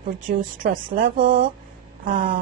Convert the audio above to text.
Reduce stress level.